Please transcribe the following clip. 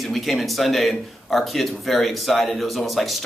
We came in Sunday and our kids were very excited. It was almost like